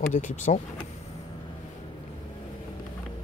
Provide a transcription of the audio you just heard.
En déclipsant.